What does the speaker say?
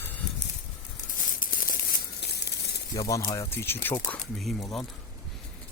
Yaban hayatı için çok mühim olan.